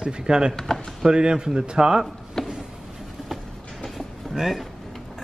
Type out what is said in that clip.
If you kind of put it in from the top, right?